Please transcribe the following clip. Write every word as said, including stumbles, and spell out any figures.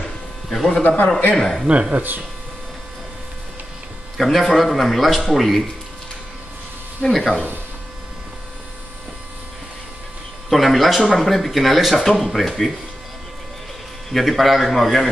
Εγώ θα τα πάρω ένα-ένα. Ναι, έτσι. Καμιά φορά το να μιλάς πολύ δεν είναι καλό. Το να μιλάς όταν πρέπει και να λες αυτό που πρέπει, γιατί παράδειγμα ο Γιάννης